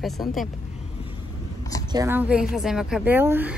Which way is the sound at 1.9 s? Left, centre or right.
Centre.